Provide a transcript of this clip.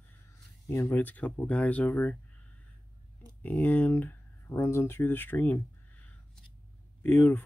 He invites a couple guys over and runs them through the stream. Beautiful.